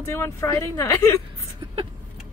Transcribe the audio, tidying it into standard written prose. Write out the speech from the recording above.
Do on Friday nights.